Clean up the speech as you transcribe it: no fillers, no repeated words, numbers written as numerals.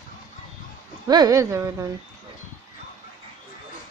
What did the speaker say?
Where is everything?